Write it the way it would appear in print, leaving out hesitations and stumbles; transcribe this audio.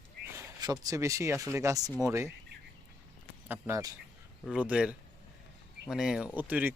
সবচেয়ে বেশি আসলে গাছ মরে আপনার রোদের, মানে অতিরিক্ত।